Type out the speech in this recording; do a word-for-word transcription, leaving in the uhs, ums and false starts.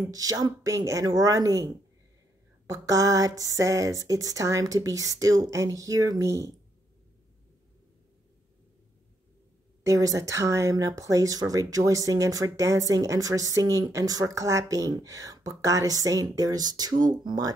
Jumping and running. But God says it's time to be still and hear me. There is a time and a place for rejoicing and for dancing and for singing and for clapping. But God is saying there is too much.